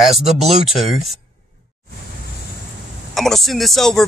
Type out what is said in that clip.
Has the Bluetooth. I'm going to send this over